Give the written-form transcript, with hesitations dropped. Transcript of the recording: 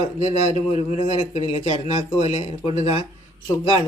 ഇതാ ഒരു മുരുമുരുങ്ങനെ നിൽക്കണില്ല, ചരനാക്ക് പോലെ. കൊണ്ട് ഇതാ സുഖമാണ്.